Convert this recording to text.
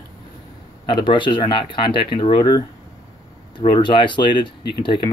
Now the brushes are not contacting the rotor. The rotor's isolated. You can take them